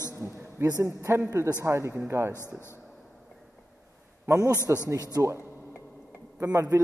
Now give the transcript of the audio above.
Wir sind Tempel des Heiligen Geistes. Man muss das nicht so, wenn man will.